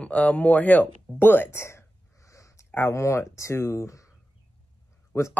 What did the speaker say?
More help. But I want to, with